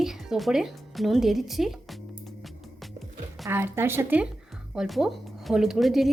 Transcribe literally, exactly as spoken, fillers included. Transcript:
ওপরে নুন দিয়ে দিচ্ছি, আর তার সাথে অল্প হলুদ গুঁড়ো দিয়ে।